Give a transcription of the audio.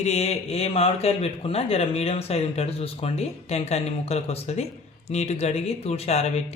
మీరు ఏ మామిడికాయలు పెట్టుకున్నా జర మీడియం సైజు ఉంటాడు చూసుకోండి. టెంకాయ అన్ని ముక్కలకు వస్తుంది. నీట్గా కడిగి తూడ్చి ఆరబెట్టి.